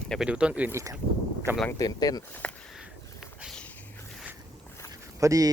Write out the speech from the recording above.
เดี๋ยวไปดูต้นอื่นอีกครับกำลังตื่นเต้น พอดี